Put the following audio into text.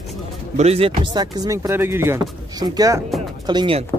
178 ming пробег yurgan. Шумка qilingan.